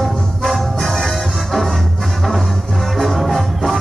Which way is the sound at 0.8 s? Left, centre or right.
Centre.